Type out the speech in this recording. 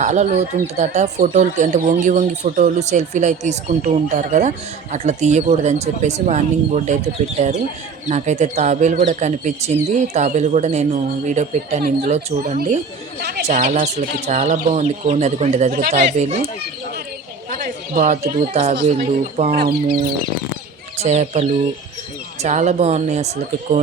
చాలా లోతు ఉంటుందట. ఫోటోలు అంటే వంగి వంగి ఫోటోలు సెల్ఫీలు అవి తీసుకుంటూ ఉంటారు కదా, అట్లా తీయకూడదని చెప్పేసి వార్నింగ్ బోర్డు అయితే పెట్టారు. నాకైతే తాబేలు కూడా కనిపించింది. తాబేలు కూడా నేను వీడియో పెట్టాను ఇందులో, చూడండి. చాలా అసలుకి చాలా బాగుంది కోని. అదిగోండి, అదిగో తాబేలు, బాతులు, తాబేళ్ళు, పాము, చేపలు చాలా బాగున్నాయి అసలుకి.